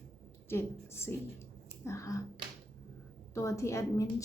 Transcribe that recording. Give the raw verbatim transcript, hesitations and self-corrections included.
เจ็ด สี่ นะคะ ตัวที่แอดมิน